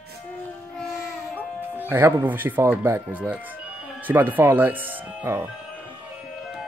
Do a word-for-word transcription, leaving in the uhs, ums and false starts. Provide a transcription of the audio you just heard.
Hey, help her before she falls backwards, Lex. She about to fall, Lex. Oh.